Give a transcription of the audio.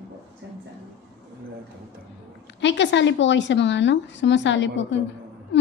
Saan saan? Wala, takbo. Ay, kasali po kayo sa mga ano? Sumasali po kayo.